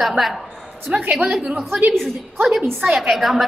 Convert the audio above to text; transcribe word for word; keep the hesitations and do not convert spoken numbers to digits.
Gambar. Cuman kayak gue liat guru gue, kok dia bisa kok dia bisa ya kayak gambar.